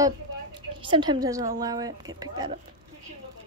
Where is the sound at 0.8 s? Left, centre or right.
Centre.